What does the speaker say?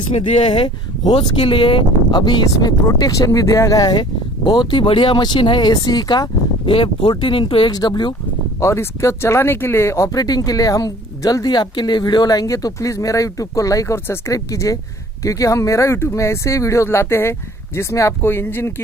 इसमें दिए है होज के लिए, अभी इसमें प्रोटेक्शन भी दिया गया है। बहुत ही बढ़िया मशीन है एसी का, ये 14 XW। और इसको चलाने के लिए, ऑपरेटिंग के लिए हम जल्दी आपके लिए वीडियो लाएंगे। तो प्लीज़ मेरा यूट्यूब को लाइक और सब्सक्राइब कीजिए, क्योंकि हम मेरा यूट्यूब में ऐसे ही वीडियोज लाते हैं जिसमें आपको इंजन की।